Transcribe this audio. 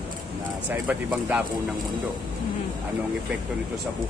Na sa iba't ibang dako ng mundo. Anong epekto nito sa buhay?